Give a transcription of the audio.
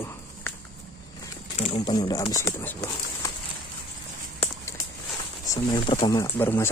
Dan umpannya udah habis gitu Mas Bro. Sama yang pertama baru masak.